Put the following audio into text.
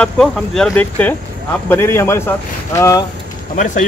आपको हम जरा देखते हैं, आप बने रहिए हमारे साथ। हमारे सहयोग।